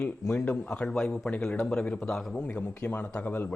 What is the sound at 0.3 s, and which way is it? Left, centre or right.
A man's voice, centre.